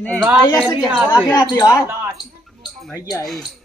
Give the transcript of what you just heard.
अरे ऐसे क्या आते यार? भैया, ये।